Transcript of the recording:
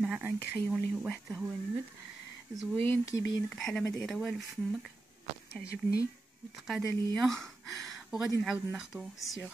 مع un crayon اللي هو حتى هو nude زوين، كيبينك بحال ما دايرة والو في فمك. عجبني وتقاد ليا وغادي نعاود ناخذو sûr.